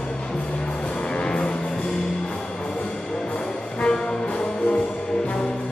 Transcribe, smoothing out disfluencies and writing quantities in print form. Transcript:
(no speech)